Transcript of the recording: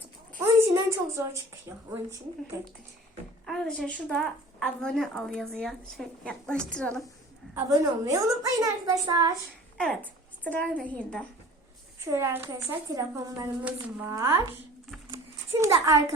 Onun içinden çok zor çıkıyor. Onun için tek tek. Arkadaşlar şurada abone ol yazıyor. Şöyle yaklaştıralım. Abone olmayı unutmayın arkadaşlar. Evet. Sıra Nehir'de. Şöyle arkadaşlar telefonlarımız var. Şimdi